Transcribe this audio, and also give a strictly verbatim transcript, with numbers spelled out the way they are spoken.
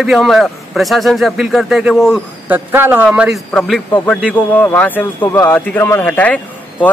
भी हम प्रशासन से अपील करते हैं कि वो तत्काल हमारी पब्लिक प्रॉपर्टी को वो वहाँ से उसको अतिक्रमण हटाए। और।